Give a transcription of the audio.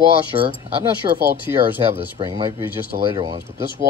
Washer, I'm not sure if all TRs have this spring, it might be just the later ones, but this